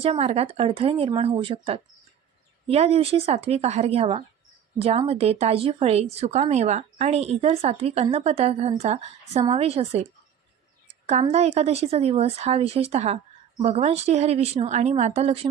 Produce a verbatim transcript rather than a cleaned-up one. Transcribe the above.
मार्गात अडथळे निर्माण होऊ शकतात. या दिवशी सात्विक आहार घ्यावा, ज्यामध्ये ताजी फळे, सुकामेवा आणि इतर सात्विक अन्नपदार्थांचा समावेश असेल. कामदा एकादशीचा दिवस हा विशेषतः भगवान श्री हरी विष्णू आणि माता लक्ष्मी.